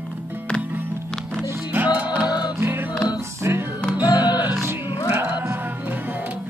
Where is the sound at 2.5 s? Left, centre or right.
Right.